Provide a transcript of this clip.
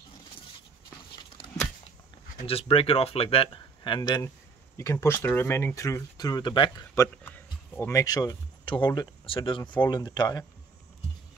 And just break it off like that, and then you can push the remaining through the back, but or make sure to hold it so it doesn't fall in the tire.